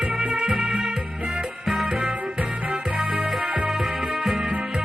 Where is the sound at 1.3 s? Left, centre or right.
Right.